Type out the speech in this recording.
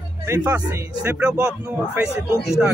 Bem facinho. Sempre eu boto no Facebook, Instagram.